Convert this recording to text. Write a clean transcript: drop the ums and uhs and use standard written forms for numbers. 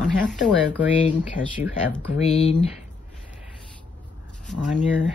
Don't have to wear green because you have green on your